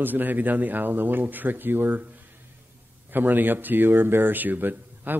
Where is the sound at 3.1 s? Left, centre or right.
Right.